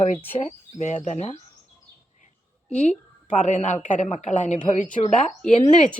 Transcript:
അനുഭവിച്ച വേദന ഈ പറയുന്ന ആൾക്കാരെ മക്കൾ അനുഭവിച്ചൂടാ എന്ന് വെച്ച്.